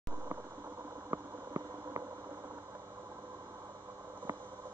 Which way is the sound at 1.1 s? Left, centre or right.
Right.